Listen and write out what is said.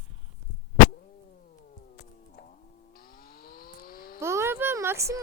Bu arada maksimum.